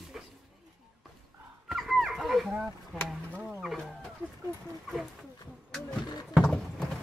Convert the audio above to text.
Raakt gewoon. Oh.